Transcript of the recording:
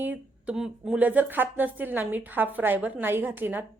मुलं जर खात नसतील ना मीठ हाफ फ्रायवर नाही घातली ना.